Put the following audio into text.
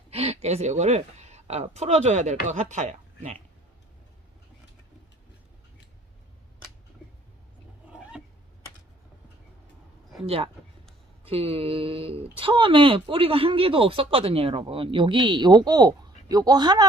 그래서 요거를 풀어줘야 될 것 같아요. 네. 이제 그 처음에 뿌리가 한 개도 없었거든요, 여러분. 여기 요거 하나.